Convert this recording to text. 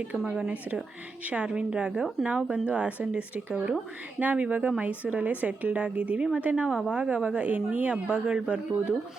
ಚಿಕ್ಕ ಮಗನ ಹೆಸರು ಶಾರ್ವಿನ್ ರಾಘವ್. ನಾವು ಬಂದು ಹಾಸನ್ ಡಿಸ್ಟಿಕ್ ಅವರು. ನಾವಿವಾಗ ಮೈಸೂರಲ್ಲೇ ಸೆಟಲ್ಡ್ ಆಗಿದ್ದೀವಿ. ಮತ್ತು ನಾವು ಅವಾಗ ಅವಾಗ ಎನಿ ಹಬ್ಬಗಳು ಬರ್ಬೋದು.